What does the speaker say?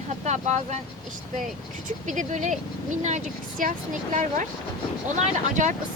Hatta bazen işte küçük bir de böyle minnacık siyah sinekler var. Onlar da acayip.